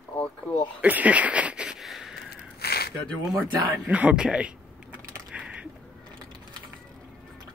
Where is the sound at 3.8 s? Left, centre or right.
Centre.